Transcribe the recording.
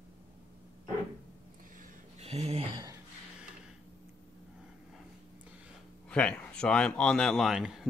Okay, so I am on that line.